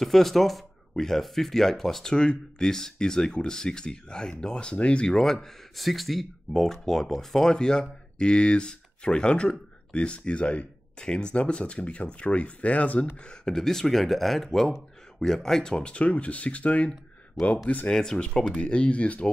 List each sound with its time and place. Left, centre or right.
0.0 s speech: centre; by 5.1 s left
5.1 s speech: centre; by 13.0 s left
13.2 s speech: centre
17.8 s speech: centre